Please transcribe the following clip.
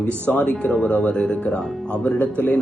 விசாரிக்கிறவர் அவர் இருக்கிறார். அவரிடத்திலே.